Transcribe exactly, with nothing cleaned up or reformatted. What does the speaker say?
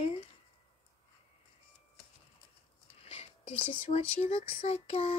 This is what she looks like, guys.